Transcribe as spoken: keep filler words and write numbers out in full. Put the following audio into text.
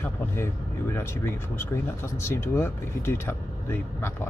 Tap on here, it would actually bring it full screen. That doesn't seem to work, but if you do tap the map